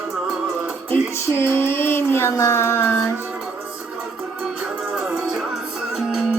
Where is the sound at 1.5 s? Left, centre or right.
Left.